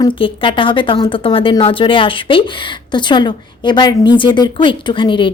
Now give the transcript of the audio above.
Cake কাটা হবে তখন তো তোমাদের নজরে আসবেই। তো চলো এবার নিজেদেরকেও একটুখানি রেডি।